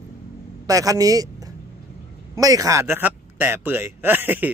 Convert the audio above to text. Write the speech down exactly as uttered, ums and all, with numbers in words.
แต่คันนี้ ไม่ขาดนะครับ แต่เปื่อยเฮ้ย